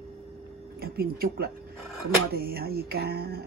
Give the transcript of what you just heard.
有變粥啦，咁我哋可以加。